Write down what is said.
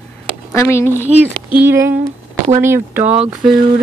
I mean, he's eating plenty of dog food.